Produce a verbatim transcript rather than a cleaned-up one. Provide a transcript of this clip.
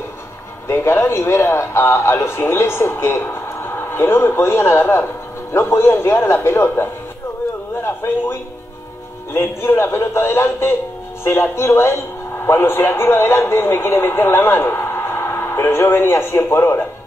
De encarar y ver a, a, a los ingleses que, que no me podían agarrar, no podían llegar a la pelota. Yo lo veo dudar a Fenwick, le tiro la pelota adelante, se la tiro a él, cuando se la tiro adelante él me quiere meter la mano, pero yo venía a cien por hora.